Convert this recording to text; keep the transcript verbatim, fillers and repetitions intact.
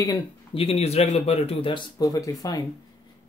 You can, you can use regular butter too, that's perfectly fine.